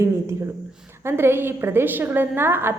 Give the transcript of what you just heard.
ನೀತಿಗಳು. ಅಂದರೆ ಈ ಪ್ರದೇಶಗಳನ್ನು.